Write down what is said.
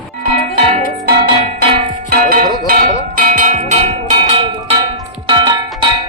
ধরো ধরো ধরো।